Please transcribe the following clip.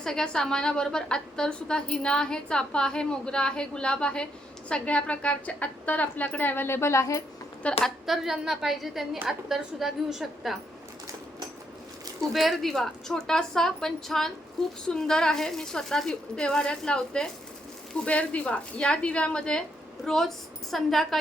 सगळ्या सामानाबरोबर अत्तरसुद्धा, हिना आहे, चाफा आहे, मोगरा आहे, गुलाब आहे, सगळ्या प्रकारचे अत्तर आपल्याकडे अवेलेबल आहेत. तर अत्तर ज्यांना पाहिजे त्यांनी अत्तरसुद्धा घेऊ शकता. कुबेर दिवा छोटासा पण छान, खूप सुंदर आहे. मी स्वतः देवाऱ्यात लावते कुबेर दिवा. या दिव्यामध्ये रोज संध्याकाळी.